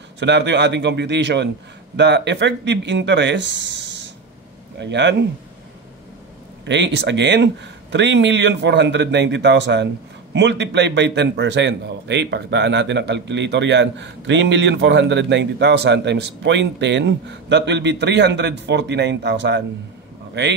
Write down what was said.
So, narito yung ating computation. The effective interest, ayan, okay, is again 3,490,000 multiplied by 10%. Okay, pakitaan natin ang calculator yan. 3,490,000 times 0.10, that will be 349,000. Okay?